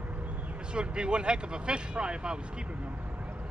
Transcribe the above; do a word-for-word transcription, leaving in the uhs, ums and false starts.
This would be one heck of a fish fry if I was keeping them.